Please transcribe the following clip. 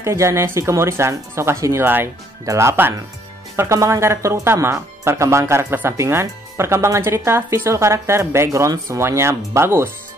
Jane Shikimori-san, so kasih nilai 8. Perkembangan karakter utama, perkembangan karakter sampingan, perkembangan cerita, visual karakter, background semuanya bagus.